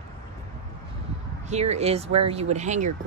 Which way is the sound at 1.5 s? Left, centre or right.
Centre.